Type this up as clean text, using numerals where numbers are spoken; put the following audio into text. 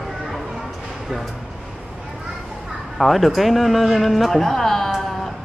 Dạ. Ở được cái nó cũng đó.